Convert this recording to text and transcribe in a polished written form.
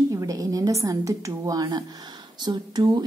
ഇവിടെ എന്നിന്റെ സ്ഥാനത്ത് 2 ആണ്. സോ 2.